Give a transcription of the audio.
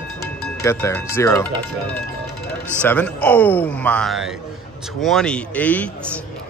Get there. 0. 7. Oh my. 28.